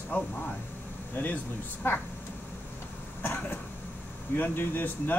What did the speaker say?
Oh my, that is loose. You undo this nut.